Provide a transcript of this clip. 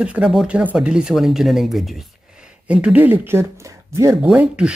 Subscribe our channel for daily civil engineering videos. In today's lecture, we are going to